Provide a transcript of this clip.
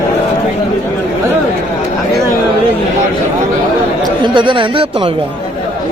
ఏం పెద్దనా, ఎంత చెప్తున్నావు ఇవి?